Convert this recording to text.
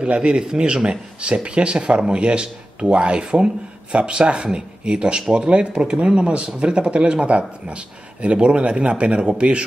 Δηλαδή ρυθμίζουμε σε ποιες εφαρμογές του iPhone θα ψάχνει το Spotlight προκειμένου να μας βρει τα αποτελέσματά μας. Δηλαδή μπορούμε δηλαδή να απενεργοποιήσουμε.